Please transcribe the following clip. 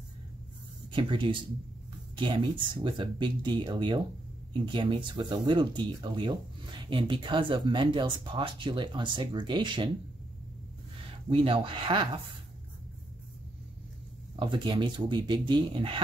Can produce gametes with a big D allele and gametes with a little d allele. And because of Mendel's postulate on segregation, we know half of the gametes will be big D and